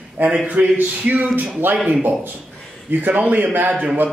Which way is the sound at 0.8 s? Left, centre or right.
Right.